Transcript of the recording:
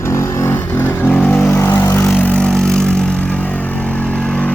(no speech)